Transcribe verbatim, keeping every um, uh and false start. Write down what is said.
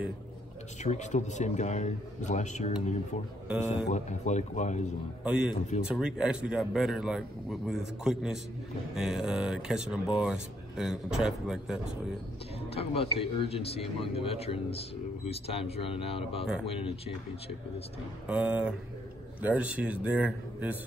Is Tariq still the same guy as last year and the year before? Uh, athletic wise and oh yeah, on the field? Tariq actually got better, like with, with his quickness and uh, catching the ball and, and, and traffic like that. So yeah. Talk about the urgency among the veterans whose time's running out about right. winning a championship with this team. Uh, the urgency is there. It's